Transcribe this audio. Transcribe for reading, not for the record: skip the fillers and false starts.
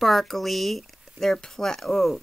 Sparkly. They're oh,